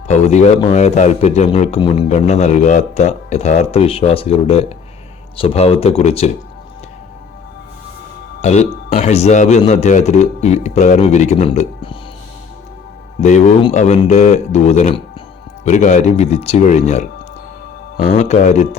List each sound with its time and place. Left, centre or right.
0.1 s a man's voice: left
8.4 s a man's voice: left
13.2 s a man's voice: left